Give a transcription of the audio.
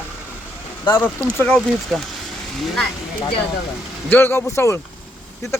दादा, तुमचं गाव बी हेच का? नाही, जळगाव. जळगाव भुसावळ. तिथं.